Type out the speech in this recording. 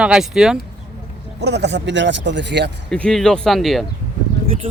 Kaç diyorsun? Burada kasap 1 lira açıkladığı fiyat. 290 diyorsun. 300.